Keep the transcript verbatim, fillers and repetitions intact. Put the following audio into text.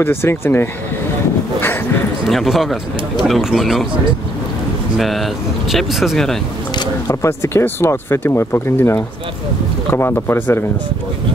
Įspūdis rinktinei? Neblogas, daug žmonių, bet šiaip viskas gerai. Ar pats tikėjai sulaukt kvietimo į pagrindinę komandą po rezervinės?